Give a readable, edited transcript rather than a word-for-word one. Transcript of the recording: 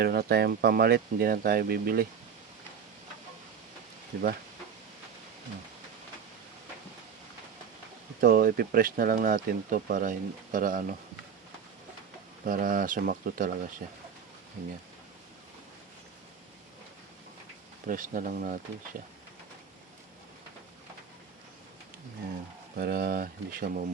Meron na tayong pamalit, hindi na tayo bibili. Diba? Ito, ipipress na lang natin to para sumakto talaga siya. Ganyan. Press na lang natin siya. Ayan, para hindi siya.